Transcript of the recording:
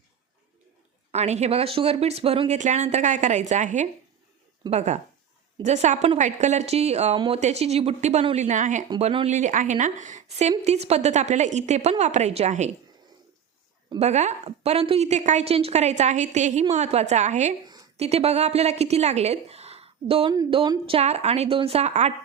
आणि हे बघा, शुगर बीट्स भरून घेतल्यानंतर काय करायचं आहे बघा, जसं आपण व्हाईट कलरची मोत्याची जी बुट्टी बनवलेली आहे ना, सेम तीच पद्धत आपल्याला इथे पण वापरायची आहे बघा. परंतु इथे काय चेंज करायचं आहे तेही महत्त्वाचं आहे. तिथे बघा आपल्याला किती लागलेत, 2 2 4 आणि 2 6 8.